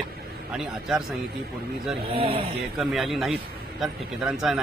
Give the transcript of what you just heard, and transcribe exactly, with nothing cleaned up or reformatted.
आणि आचारसंहितेपूर्वी जर ही देयकं मिळाली नाहीत तर ठेकेदारांचा.